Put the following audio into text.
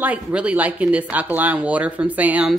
Really liking this alkaline water from Sam's.